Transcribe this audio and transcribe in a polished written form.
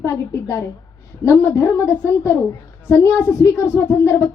ಆಗಿಟ್ಟಿದ್ದಾರೆ. ನಮ್ಮ ಧರ್ಮದ ಸಂತರು ಸನ್ಯಾಸ ಸ್ವೀಕರಿಸುವ ಸಂದರ್ಭ.